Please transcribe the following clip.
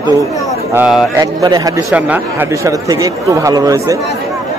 তো একবারে হাড্ডিসার না, হাড্ডিসারের থেকে একটু ভালো রয়েছে।